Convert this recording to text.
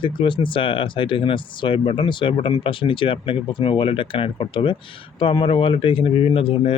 দেখতে পাচ্ছেন সাইডে এখানে swipe button, swipe button পাশে নিচে আপনাকে প্রথমে ওয়ালেটটা কানেক্ট করতে হবে। তো আমার ওয়ালেটে এখানে বিভিন্ন ধরনের।